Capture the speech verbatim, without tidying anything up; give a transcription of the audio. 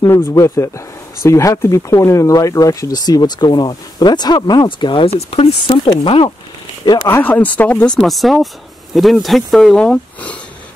Moves with it. So you have to be pointing in the right direction to see what's going on. But that's how it mounts, guys. It's pretty simple mount. Yeah, I installed this myself. It didn't take very long.